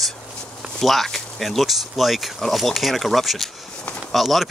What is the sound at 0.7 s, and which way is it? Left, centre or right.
Speech, centre.